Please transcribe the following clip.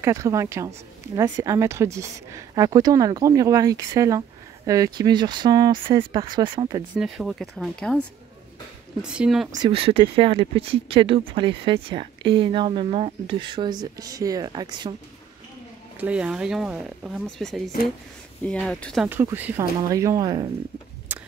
95. Là, c'est 1,10 m. À côté, on a le grand miroir XL, hein, qui mesure 116 par 60 à 19,95 €. Sinon, si vous souhaitez faire les petits cadeaux pour les fêtes, il y a énormément de choses chez Action. Donc là, il y a un rayon vraiment spécialisé. Il y a tout un truc aussi, enfin, dans le rayon.